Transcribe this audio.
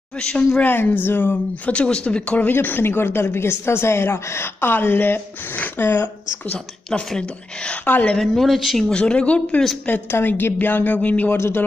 Fashion Friends, faccio questo piccolo video per ricordarvi che stasera alle scusate, raffreddore, alle 21:05 su Regolpe vi aspetta Maggie Bianca, quindi guardatelo.